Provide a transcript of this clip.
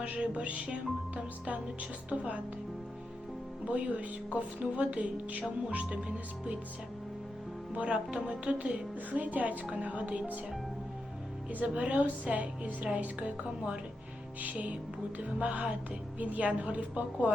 Може, й борщем там стануть частувати. Боюсь, ковтну води, чому ж тобі не спиться? Бо раптом і туди злий дядько нагодиться і забере усе із райської комори, ще й буде вимагати він янголів покори.